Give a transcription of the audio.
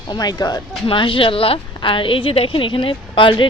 ও মাই god, মাশাআল্লাহ। আর এই যে দেখেন এখানে অলরেডি।